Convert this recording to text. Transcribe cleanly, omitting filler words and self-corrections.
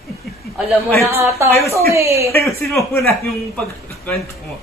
Alam mo na ata to eh. Ayusin mo muna yung pagkakwento mo.